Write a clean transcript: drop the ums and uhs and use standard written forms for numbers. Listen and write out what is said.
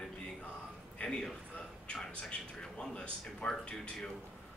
Being on any of the China Section 301 lists, in part due to